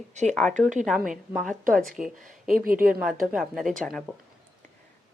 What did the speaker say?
সেই 18টি নামের মাহাত্ম্য আজকে এই ভিডিওর মাধ্যমে আপনাদের জানাবো।